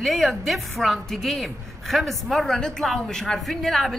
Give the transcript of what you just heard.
Play a different game. خامس مرة نطلع ومش عارفين نلعب.